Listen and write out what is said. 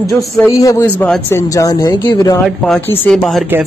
जो सही है वो इस बात से अनजान है कि विराट पाखी से बाहर।